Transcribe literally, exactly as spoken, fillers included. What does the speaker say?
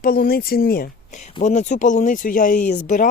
Полуниці ні. Бо на цю полуницю я її збирала.